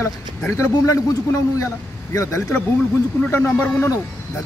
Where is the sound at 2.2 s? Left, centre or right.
Left.